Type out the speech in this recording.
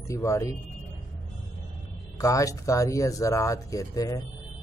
बाड़ी काश्तकारी या ज़राअत कहते हैं।